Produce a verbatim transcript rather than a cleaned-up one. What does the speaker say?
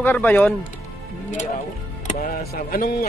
Lugar ba yon? Ba, sa- anong